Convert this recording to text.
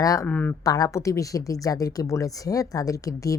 পাড়া প্রতিবেশীদের যাদেরকে বলেছে তাদেরকে দিয়ে।